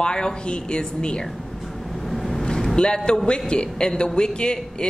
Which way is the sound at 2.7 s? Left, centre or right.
Left.